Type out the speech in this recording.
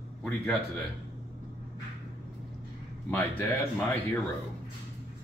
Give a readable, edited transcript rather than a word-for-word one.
What do you got today? My Dad, My Hero.